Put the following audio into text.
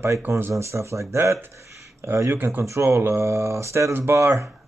Icons and stuff like that. You can control status bar.